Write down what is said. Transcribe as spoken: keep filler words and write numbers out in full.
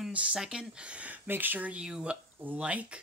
Second, make sure you like,